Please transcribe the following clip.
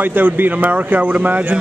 That would be in America, I would imagine.